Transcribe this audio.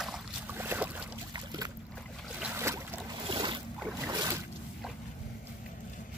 (no speech)